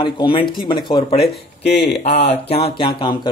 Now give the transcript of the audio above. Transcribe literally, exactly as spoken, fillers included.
કોમેન્ટથી મને ખબર પડે કે આ ક્યાં ક્યાં કામ.